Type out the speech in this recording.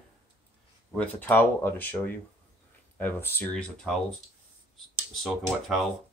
With a towel, I'll just show you. I have a series of towels, a soaking wet towel.